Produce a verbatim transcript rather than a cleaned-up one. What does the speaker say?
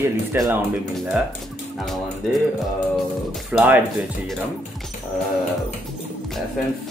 லிஸ்டெல்லாம் ஒன்றும் இல்லை. நாங்கள் வந்து ஃப்ளா எடுத்து வச்சுக்கிறோம். எசன்ஸ்.